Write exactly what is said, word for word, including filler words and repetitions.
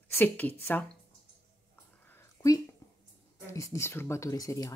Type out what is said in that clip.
Secchezza. Qui il disturbatore seriale.